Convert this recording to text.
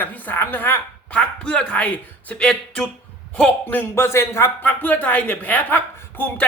ดับที่ 3 นะฮะพรรคเพื่อไทย 11.61%ครับพรรคเพื่อไทยเนี่ยแพ้พรรคภูมิใจ